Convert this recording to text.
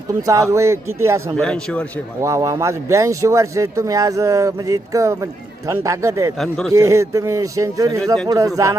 तुमचं आज वय किती असेल बरं? 82 वर्षे. वा वा, माझं 82 वर्ष आहे. तुम्ही आज म्हणजे इतकं थंड टाकत आहेत तंदुरुस्त की तुम्ही सेंचुरीचा पुढे जाणार.